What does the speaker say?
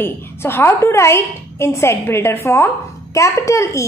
So how to write in set builder form? Capital E.